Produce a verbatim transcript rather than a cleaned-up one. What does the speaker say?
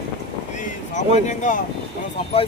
ఇది సామాన్యంగా మనం సంపాదించ.